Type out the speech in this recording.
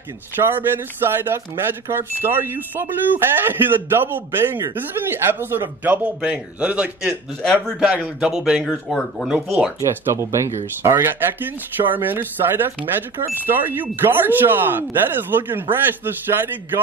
Charmander, Psyduck, Magikarp, Staryu, Swablu. Hey, the double banger. This has been the episode of double bangers. That is like it. There's every pack is like double bangers or no full art. Yes, double bangers. All right, we got Ekans, Charmander, Psyduck, Magikarp, Staryu, Garchomp. Ooh. That is looking fresh. The shiny